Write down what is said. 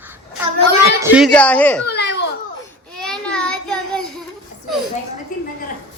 ખીજા હે.